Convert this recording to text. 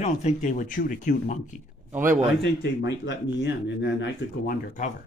Don't think they would shoot a cute monkey. Oh, they would. I think they might let me in, and then I could go undercover.